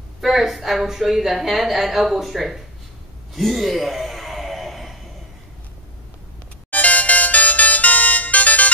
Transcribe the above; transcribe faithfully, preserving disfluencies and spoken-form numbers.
First, I will show you the hand and elbow strike. Yeah.